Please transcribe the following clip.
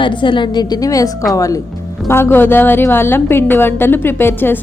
అరిసెలన్నిటిని వేసుకోవాలి. మా గోదావరి వాళ్ళం పిండి వంటలు ప్రిపేర్ చేసే.